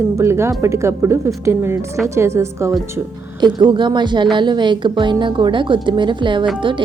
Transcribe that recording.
సింపుల్గా అప్పటికప్పుడు 15 మినిట్స్లో చేసేసుకోవచ్చు. ఎక్కువగా మసాలాలు వేయకపోయినా కూడా కొత్తిమీర ఫ్లేవర్తో.